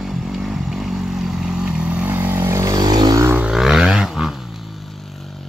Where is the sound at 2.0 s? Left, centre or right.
Right.